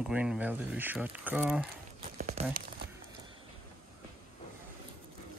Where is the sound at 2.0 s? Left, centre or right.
Centre.